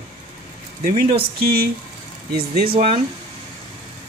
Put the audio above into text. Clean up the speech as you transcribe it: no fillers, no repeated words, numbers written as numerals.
The Windows key is this one.